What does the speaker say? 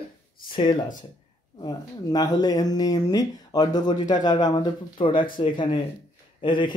Sell আছে, না হলে এমনি এমনি অর্ধ কোটি টাকার আমাদের প্রোডাক্টস এখানে রেখে।